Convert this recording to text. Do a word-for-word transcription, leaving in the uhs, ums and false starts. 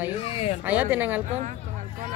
Allá tienen alcohol. Con alcohol.